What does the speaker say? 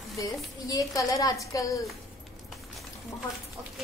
This, ये colour आजकल बहुत।